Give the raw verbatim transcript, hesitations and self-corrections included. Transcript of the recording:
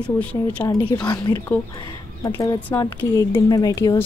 सोचने विचारने के बाद मेरे को, मतलब it's not कि एक दिन मैं बैठी और।